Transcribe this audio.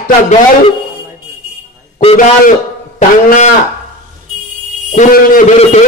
একটা দল কোদাল, টাংনা, কুড়ুল নিয়ে বেরোতো।